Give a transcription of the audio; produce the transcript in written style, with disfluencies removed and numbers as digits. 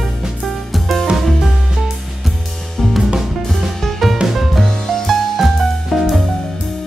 (no speech)